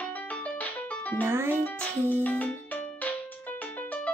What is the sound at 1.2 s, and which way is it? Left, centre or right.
Speech, right.